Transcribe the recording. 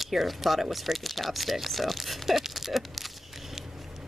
Here thought it was freaking chapstick, so.